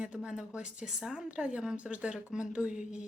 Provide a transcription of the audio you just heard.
До мене в гості Сандра, я вам завжди рекомендую її.